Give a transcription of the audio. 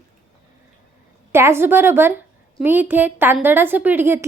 त्याचबरोबर मी इथे तांदळाचं पीठ घेतलं.